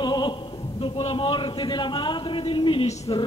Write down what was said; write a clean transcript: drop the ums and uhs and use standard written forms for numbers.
Dopo la morte della madre del ministro.